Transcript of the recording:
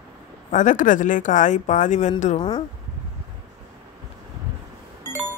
வதக்குறதுலே காய் பாதி வெந்துடும்.